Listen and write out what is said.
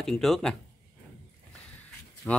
Chân trước nè. Nó.